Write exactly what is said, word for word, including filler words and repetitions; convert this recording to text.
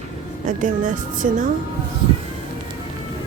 А де в нас ціна?